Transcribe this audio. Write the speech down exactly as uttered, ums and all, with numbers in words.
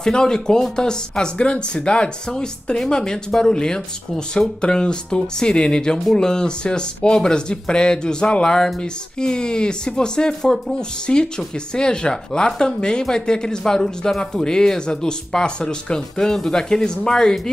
Afinal de contas, as grandes cidades são extremamente barulhentas com o seu trânsito, sirene de ambulâncias, obras de prédios, alarmes. E se você for para um sítio que seja, lá também vai ter aqueles barulhos da natureza, dos pássaros cantando, daqueles